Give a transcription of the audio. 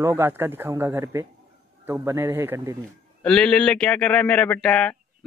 Vlog आज का दिखाऊंगा घर पे, तो बने रहे कंटिन्यू। ले ले ले, क्या कर रहा है मेरा बेटा?